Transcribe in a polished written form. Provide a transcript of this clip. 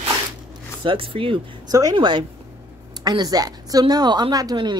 Sucks for you. So anyway, and it's that. So no, I'm not doing any.